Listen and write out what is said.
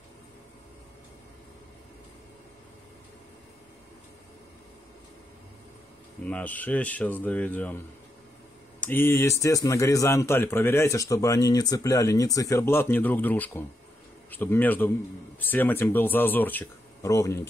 На 6 сейчас доведем. И, естественно, горизонталь проверяйте, чтобы они не цепляли ни циферблат, ни друг дружку. Чтобы между всем этим был зазорчик ровненький.